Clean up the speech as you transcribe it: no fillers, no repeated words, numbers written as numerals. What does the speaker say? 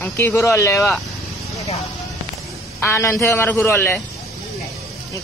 Èngghi ghuru ollè, Pak. Anu, ente mara ghuru ollè.